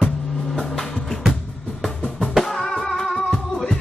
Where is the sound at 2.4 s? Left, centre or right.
Centre.